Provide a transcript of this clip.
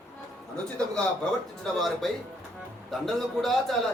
అనుచితముగా ప్రవర్తించిన వారిపై దండనలు కూడా చాలా.